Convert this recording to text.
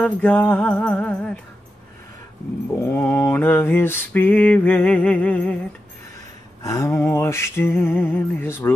Of God, born of His Spirit, I'm washed in His blood.